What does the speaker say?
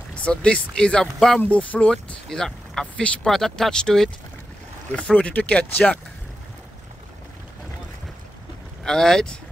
So this is a bamboo float. There's a fish pot attached to it. We float it to catch jack. All right.